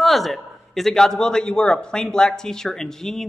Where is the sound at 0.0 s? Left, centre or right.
Centre.